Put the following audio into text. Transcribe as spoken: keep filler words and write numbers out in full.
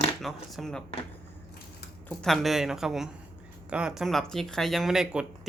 เนาะสำหรับ ทุกท่านเลยนะครับผม ก็สำหรับที่ใครยังไม่ได้กด